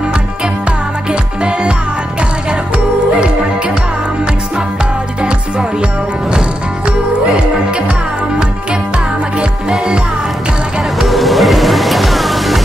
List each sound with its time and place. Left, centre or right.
5.2 s music: centre
9.4 s music: centre
11.0 s music: centre